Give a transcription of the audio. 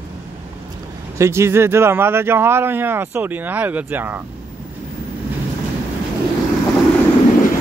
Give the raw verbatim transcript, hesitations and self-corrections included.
所以其实这把马达讲话东西啊，手里还有个这样。